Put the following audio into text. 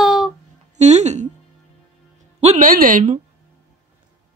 What's my name?